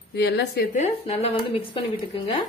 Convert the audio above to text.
இது எல்லாம் சேர்த்து நல்லா வந்து மிக்ஸ் பண்ணி விட்டுக்குங்க.